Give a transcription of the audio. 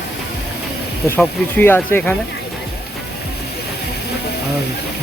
তো সব কিছুই আছে এখানে। আর।